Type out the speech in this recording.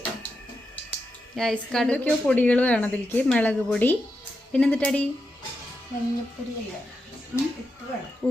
Guys, കടുക്കോ പൊടികൾ വേണം അതിലേക്ക്. മുളക് പൊടി, പിന്നെ എന്തിട്ടടി? മഞ്ഞപ്പൊടിയല്ല, ഉപ്പ് വേണം.